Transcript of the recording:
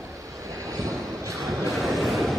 (no speech)